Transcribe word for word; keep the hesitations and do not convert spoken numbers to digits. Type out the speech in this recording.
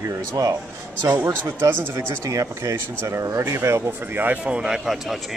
Here as well. So it works with dozens of existing applications that are already available for the iPhone, iPod Touch,